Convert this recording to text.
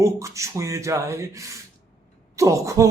ছুঁয়ে যায়, তখন।